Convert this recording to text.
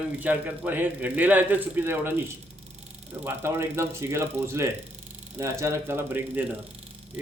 विचार करत, पण हे घडलेलं आहे ते चुकीचं एवढा निश्चित. वातावरण एकदम शिगेला पोहोचलं आहे आणि अचानक त्याला ब्रेक देणं.